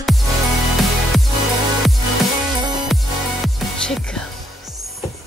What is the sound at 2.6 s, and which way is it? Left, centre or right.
Music, centre.